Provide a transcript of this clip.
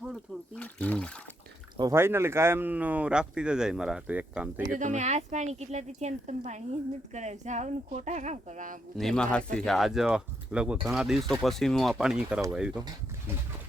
થોડું થોડું પીએ. તો ફાઇનલી કાયમનું રાખતી જ જાય મારા હાટુ એક કામ થઈ ગયું. એટલે તમે આજ પાણી કેટલા દી થયા ને તમે પાણી જ નથી કરાવ્યું. જાવ ને ખોટા કામ કરવા આમ. એમાં હાસી છે. આજ લગભગ ઘણા દિવસો પછી હું આ પાણી કરાવવા આવ્યો.